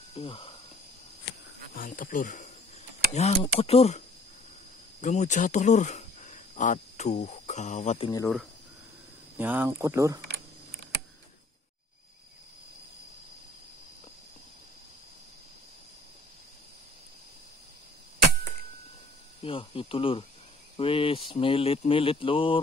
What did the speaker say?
Mantap lur. Nyangkut lur. Gak mau jatuh lur. Aduh, gawat ini lur. Nyangkut lur. Ya itu lur. Wis melit-melit lur.